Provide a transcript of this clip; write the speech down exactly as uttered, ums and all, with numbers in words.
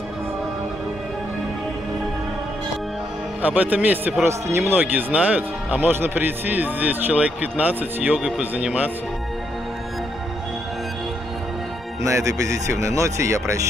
Об этом месте просто немногие знают, а можно прийти здесь человек пятнадцать йогой позаниматься. На этой позитивной ноте я прощаюсь.